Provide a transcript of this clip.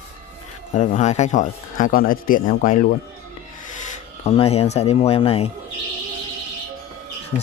Ở đây có hai khách hỏi hai con đấy thì tiện em quay luôn. Hôm nay thì em sẽ đi mua em này.